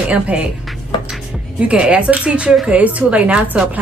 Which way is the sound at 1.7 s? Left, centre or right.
Right.